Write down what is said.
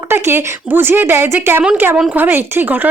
লোকটাকে বুঝিয়ে দেয় যে কেমন কেমনভাবে ঠিক ঘটনা।